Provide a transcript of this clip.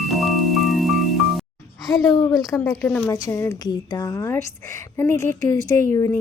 Hello, welcome back to ನಮ್ಮ channel Geetha arts. ನಾನಿಲ್ಲಿ Tuesday evening.